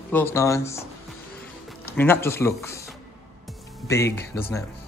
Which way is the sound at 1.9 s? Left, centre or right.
Centre.